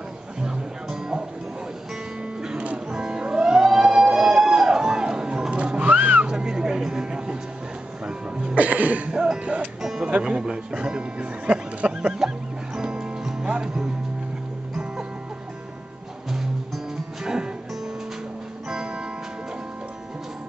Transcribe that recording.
Wat heb je? Helemaal blij zijn. Waar is dit?